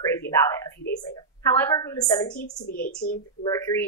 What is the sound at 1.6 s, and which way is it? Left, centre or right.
Speech, centre.